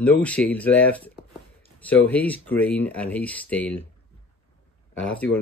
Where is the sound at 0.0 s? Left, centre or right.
Centre.